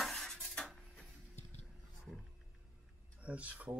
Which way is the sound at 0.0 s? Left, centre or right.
Centre.